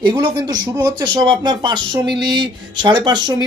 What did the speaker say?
এগুলো কিন্তু শুরু হচ্ছে সব আপনার 500 মিলি, 550 মিলি।